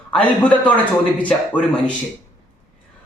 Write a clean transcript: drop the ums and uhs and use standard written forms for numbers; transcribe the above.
അത്ഭുതത്തോടെ ചോദിപ്പിച്ച ഒരു മനുഷ്യൻ.